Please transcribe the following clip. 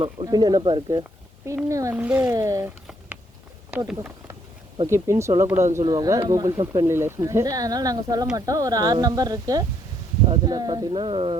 பின் என்னப்பா இருக்குது? பின்னு வந்து போட்டுக்கோ. ஓகே, பின் சொல்லக்கூடாதுன்னு சொல்லுவாங்க கூகுள் கம்பெனிலேருந்து. வந்து அதனால் நாங்கள் சொல்ல மாட்டோம். ஒரு 6 நம்பர் இருக்குது. அதில் பார்த்தீங்கன்னா.